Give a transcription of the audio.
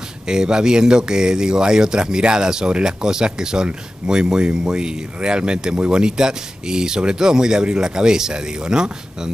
Va viendo que, digo, hay otras miradas sobre las cosas que son muy, muy, muy, realmente muy bonitas y sobre todo muy de abrir la cabeza, digo, ¿no?